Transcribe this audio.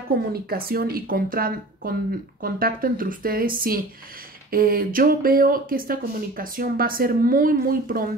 Comunicación y contacto entre ustedes, sí. Yo veo que esta comunicación va a ser muy, muy pronto.